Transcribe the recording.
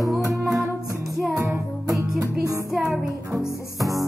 Mono together, we could be stereo, sister.